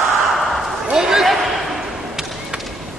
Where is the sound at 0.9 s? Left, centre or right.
Centre.